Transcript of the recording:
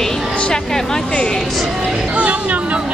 Check out my food. Nom nom nom.